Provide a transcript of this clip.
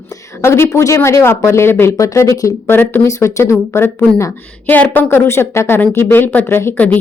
अगदी पूजेमध्ये वापरलेले बेलपत्र देखील परत तुम्ही स्वच्छ धुवून परत पुन्हा हे अर्पण करू शकता, कारण की बेलपत्र हे कधी.